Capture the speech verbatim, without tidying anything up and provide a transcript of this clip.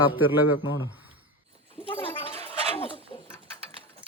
ಇರ್ಲೇಬೇಕು ನೋಡು.